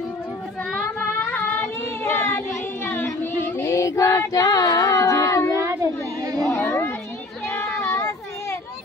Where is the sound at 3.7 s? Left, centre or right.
Left.